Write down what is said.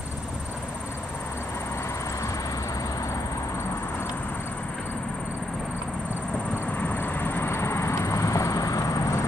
(no speech)